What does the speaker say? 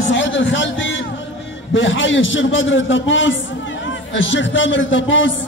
سعود الخالدي بيحيي الشيخ بدر الدبوس، الشيخ تامر الدبوس.